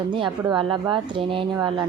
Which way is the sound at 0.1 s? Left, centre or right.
Centre.